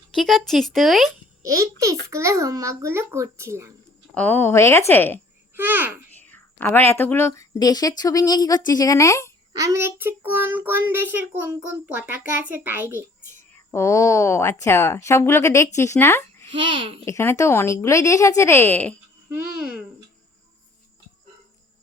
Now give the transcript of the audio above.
কি করছিস তুই? এই তো স্কুলে হোমওয়ার্কগুলো করছিলাম। ও, হয়ে গেছে? হ্যাঁ। আবার এতগুলো দেশের ছবি নিয়ে কি করছিস এখানে? আমি দেখছি কোন কোন দেশের কোন কোন পতাকা আছে, তাই দেখছি। ও আচ্ছা, সবগুলোকে দেখছিস না? হ্যাঁ। এখানে তো অনেকগুলোই দেশ আছে রে। হুম।